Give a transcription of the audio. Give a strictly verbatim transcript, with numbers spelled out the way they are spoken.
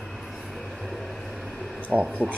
あ、これ。